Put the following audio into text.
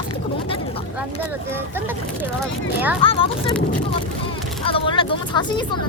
스티커 너무 떼진다. 만들어준 쫀득쿠키 먹어볼게요. 아, 맛없을 것 같아. 아, 나 원래 너무 자신 있었는데.